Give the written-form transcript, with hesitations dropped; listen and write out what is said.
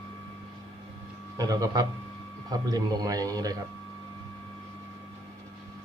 แล้วเราก็พับริมลงมาอย่างนี้เลยครับ